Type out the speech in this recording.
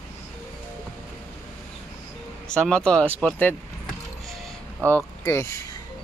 Sama to, sported. Okay.